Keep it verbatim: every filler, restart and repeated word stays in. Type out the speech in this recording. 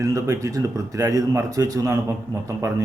എന്തോ പറ്റിയിട്ടുണ്ട്. പൃഥ്വിരാജ് ഇത് മറച്ചു വെച്ചു എന്നാണ് ഇപ്പം മൊത്തം പറഞ്ഞു.